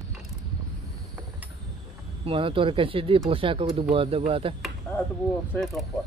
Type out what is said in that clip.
Мана туора кэнсиэрдии площадка курдук буолар да баата. А, это бу уопсай туох.